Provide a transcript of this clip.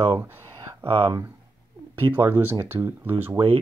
So people are losing it to lose weight.